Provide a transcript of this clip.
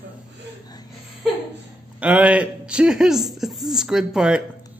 All right, cheers. It's the squid part.